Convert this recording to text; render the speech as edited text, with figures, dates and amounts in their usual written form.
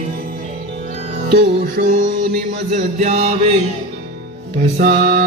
तोषोनि मज द्यावे पसा.